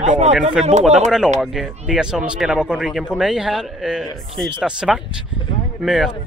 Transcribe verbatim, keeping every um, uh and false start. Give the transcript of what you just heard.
Dagen för båda våra lag. Det som spelar bakom ryggen på mig här, Knivsta Svart, möter